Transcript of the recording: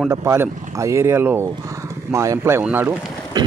పాలెం ఆ ఏరియాలో మా ఎంప్లాయ్ ఉన్నాడు.